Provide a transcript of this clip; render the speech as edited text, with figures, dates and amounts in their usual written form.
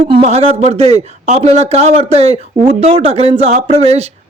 महागात पडते. आपल्याला काय वाटतंय, उद्धव ठाकरेंचा हा प्रवेश?